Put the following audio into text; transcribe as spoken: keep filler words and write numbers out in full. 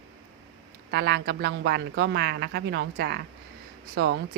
ตารางกำลังวันก็มานะคะพี่น้องจ๋า สอง